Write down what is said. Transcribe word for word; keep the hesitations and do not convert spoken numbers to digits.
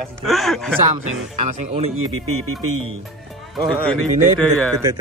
Bisa sing ana sing unik iki pipi pipi. Oh, Ini beda ya. Beda.